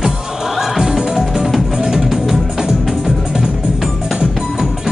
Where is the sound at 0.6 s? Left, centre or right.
Centre.